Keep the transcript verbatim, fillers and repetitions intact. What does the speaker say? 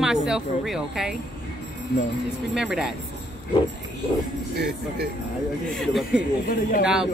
Myself for real, okay? No. Just remember that. Now.